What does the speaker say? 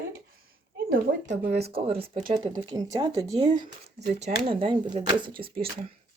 І доводьте обов'язково розпочати до кінця, тоді, звичайно, день буде досить успішним.